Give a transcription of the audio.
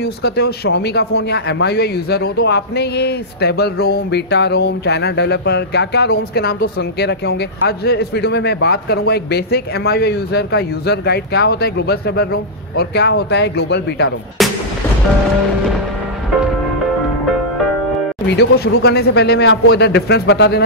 Use करते हो Xiaomi का फ़ोन या MIUI user हो तो आपने ये stable ROM, beta ROM, China developer, क्या क्या रोम्स के नाम तो सुन के रखे होंगे। आज इस वीडियो में मैं बात करूंगा एक basic MIUI user का यूज़र गाइड, क्या होता है ग्लोबल स्टेबल रोम और क्या होता है global beta रोम। वीडियो को शुरू करने से पहले मैं आपको इधर डिफरेंस बता देना।